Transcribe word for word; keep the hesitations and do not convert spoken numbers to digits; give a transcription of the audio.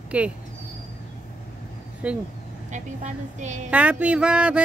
Okay. Sing. Happy Father's Day. Happy Father's.